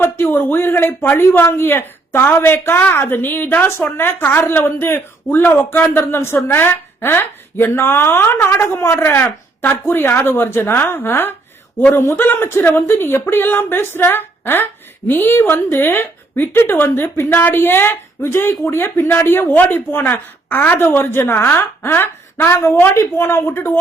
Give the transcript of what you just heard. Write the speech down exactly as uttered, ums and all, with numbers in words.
முப்பத்தி ஒரு உயிர்களை பழி வாங்கிய தவெக, அது நீ தான் சொன்ன. கார்ல வந்து உள்ள உக்காந்துருந்தேன்னு சொன்ன. ஆ? என்ன நாடகம் ஆடுற தற்குறி ஆதவ் அர்ஜுனா? ஆ? ஒரு முதலமைச்சரை வந்து நீ எப்படியெல்லாம் பேசுற? ஆ? நீ வந்து விட்டுட்டு வந்து பின்னாடியே விஜய் கூடிய பின்னாடியே ஓடி போன ஆதவ் அர்ஜுனா, ஆ? நாங்க ஓடி போனோம், விட்டுட்டு.